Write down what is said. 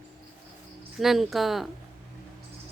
นั่นก็